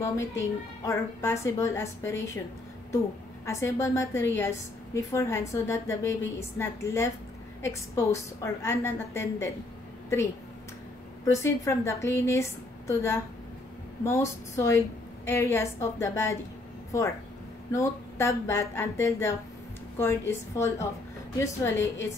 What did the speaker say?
Vomiting or possible aspiration. 2. Assemble materials beforehand so that the baby is not left exposed or unattended. 3. Proceed from the cleanest to the most soiled areas of the body. 4. No tub bath until the cord is fall off. Usually, it's